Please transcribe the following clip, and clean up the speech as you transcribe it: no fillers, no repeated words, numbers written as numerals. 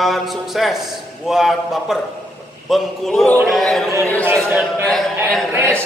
Sukses buat Baper Bengkulu Education and.